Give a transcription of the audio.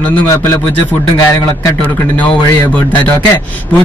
ഒന്നും കുഴപ്പമില്ല. പൂച്ച ഫുഡും കാര്യങ്ങളൊക്കെ ഇട്ട് കൊടുക്കുന്നുണ്ട്. No worry about that. Okay.